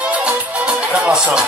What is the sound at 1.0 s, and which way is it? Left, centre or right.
Speech, centre.